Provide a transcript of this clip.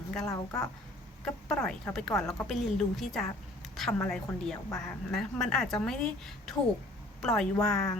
กับเราก็ปล่อยเขาไปก่อนแล้วก็ไปเรียนรู้ที่จะทำอะไรคนเดียวบ้างนะ มันอาจจะไม่ได้ถูกปล่อยวาง